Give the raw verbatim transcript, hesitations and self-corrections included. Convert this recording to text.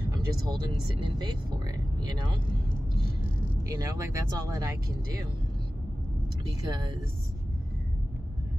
I'm just holding and sitting in faith for it, you know? You know, like that's all that I can do, because